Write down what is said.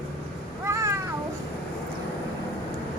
Wow.